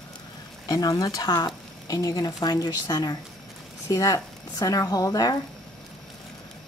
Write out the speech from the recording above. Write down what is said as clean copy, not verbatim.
and on the top, and you're going to find your center. See that center hole there?